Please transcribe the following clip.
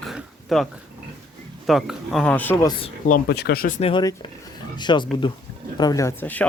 Так. Так, ага, що у вас лампочка щось не горить? Зараз буду вправлятися. Щас.